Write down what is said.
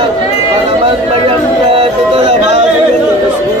परमन्मयं यत् तदभासयते।